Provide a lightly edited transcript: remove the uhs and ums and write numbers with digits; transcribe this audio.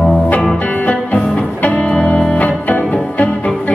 (no speech)